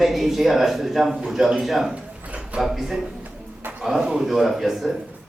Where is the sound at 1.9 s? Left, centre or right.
Right.